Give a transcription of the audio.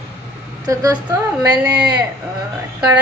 तो दोस्तों मैंने कढ़ाई।